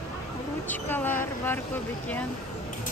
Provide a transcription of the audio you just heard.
Ручкалар бар, көп екен.